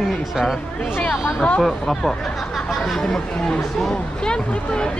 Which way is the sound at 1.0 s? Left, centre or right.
Left.